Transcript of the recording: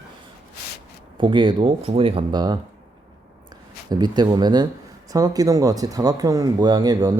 보기에도 구분이 간다. 밑에 보면은 사각기둥과 같이 다각형 모양의 면을.